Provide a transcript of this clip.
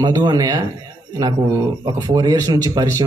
మధు అన్నయ్య నాకు ఒక 4 ఇయర్స్ నుంచి పరిచయం.